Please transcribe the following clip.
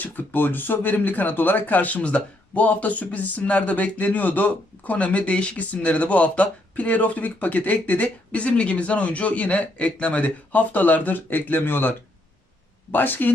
Futbolcusu verimli kanat olarak karşımızda. Bu hafta sürpriz isimler de bekleniyordu. Konami değişik isimleri de bu hafta Player of the Week paketi ekledi. Bizim ligimizden oyuncu yine eklemedi. Haftalardır eklemiyorlar. Başka.